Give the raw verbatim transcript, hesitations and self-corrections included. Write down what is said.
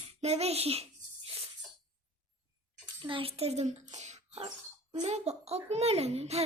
Nə beşi? Qarışdırdım. Nə bu? Bu mənəm. Hə.